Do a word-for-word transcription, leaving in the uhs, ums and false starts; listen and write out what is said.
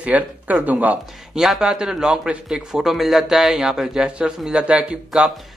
Share कर दूंगा। यहाँ पे आते हैं तो long press take photo मिल जाता है, यहाँ पे जेस्चर्स मिल जाता है क्विक का।